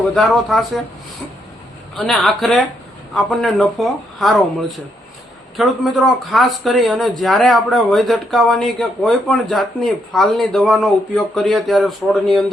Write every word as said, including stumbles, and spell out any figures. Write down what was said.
વધારો થશે અને આખરે આપણને નફો સારો મળશે. ખેડૂત મિત્રો, ખાસ કરી અને જ્યારે આપણે વૈધ અટકાવવાની કે કોઈ પણ જાતની ફાલની દવાનો ઉપયોગ કરીએ ત્યારે છોડની અંદર.